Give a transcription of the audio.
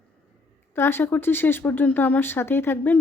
তো আশা করছি শেষ পর্যন্ত আমার সাথেই থাকবেন।